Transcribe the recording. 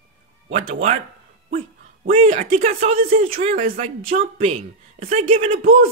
What the what? Wait, wait, I think I saw this in the trailer. It's like jumping. It's like giving a boost.